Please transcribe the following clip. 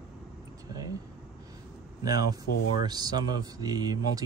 Okay. Now for some of the